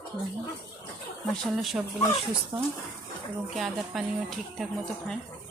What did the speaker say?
মাশাআল্লাহ সবগুলোই সুস্থ এবং কি আদার পানিও ঠিকঠাক মতো খায়।